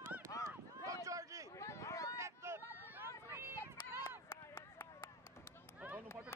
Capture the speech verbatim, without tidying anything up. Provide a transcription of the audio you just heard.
Go, Georgie! That's the... Oh, não pode.